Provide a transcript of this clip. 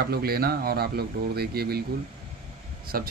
आप लोग लेना और आप लोग डोर देखिए बिल्कुल सब।